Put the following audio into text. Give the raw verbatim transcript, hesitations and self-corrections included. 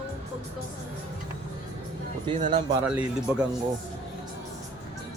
Puti na lang para lilibagan ko.